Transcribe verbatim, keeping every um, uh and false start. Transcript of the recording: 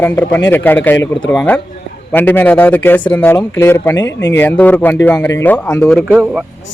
Surrender பண்ணி record கையில் கொடுத்துருவாங்க. வண்டி மேலே ஏதாவது கேஸ் இருந்தாலும் கிளியர் பண்ணி, நீங்கள் எந்த ஊருக்கு வண்டி வாங்குறீங்களோ அந்த ஊருக்கு.